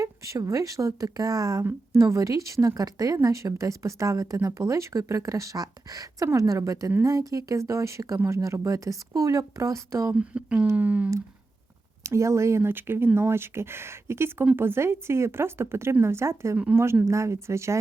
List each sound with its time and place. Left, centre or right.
0.0 s speech: right
10.2 s speech: centre
12.0 s speech: right
16.6 s speech: right
16.8 s speech: right